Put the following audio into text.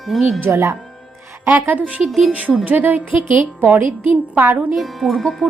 নির্জলা। একাদশীর দিন সূর্যোদয় থেকে পরের দিন পারণের পূর্ব।